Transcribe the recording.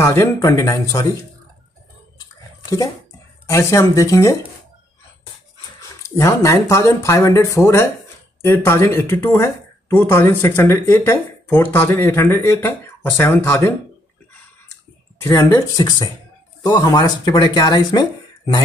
1029, sorry, ठीक है। ऐसे हम देखेंगे यहाँ 9504 है, 8082 है, 2608 है, 4808 है और 7306 है। तो हमारा सबसे बड़ा क्या आ रहा है इसमें?